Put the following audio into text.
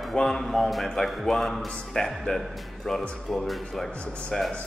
One moment, like one step that brought us closer to like success.